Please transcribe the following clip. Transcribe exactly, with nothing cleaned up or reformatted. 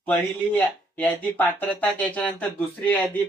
पहिली यादी पात्रता, त्याच्यानंतर दुसरी यादी.